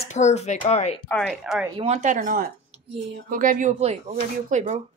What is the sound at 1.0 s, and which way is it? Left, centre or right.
Speech, centre.